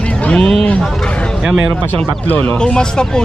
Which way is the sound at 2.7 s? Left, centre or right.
Left.